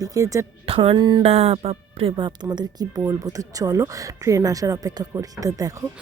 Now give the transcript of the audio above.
এদিকে যা ঠান্ডা, বাপরে বাপ, তোমাদের কি বলবো। তো চলো ট্রেন আসার অপেক্ষা করি। তো দেখো।